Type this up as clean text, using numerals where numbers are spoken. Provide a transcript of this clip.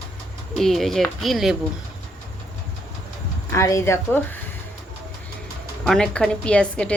এই যে কি লেবু। আর এই দেখো অনেকখানি পেঁয়াজ কেটে।